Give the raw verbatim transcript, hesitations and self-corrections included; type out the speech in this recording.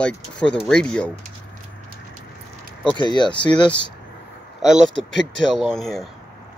Like for the radio. Okay, yeah, see this? I left a pigtail on here.